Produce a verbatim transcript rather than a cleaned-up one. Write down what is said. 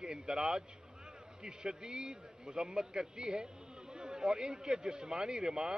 के इंदराज की शदीद मजम्मत करती है और इनके जिस्मानी रिमांड।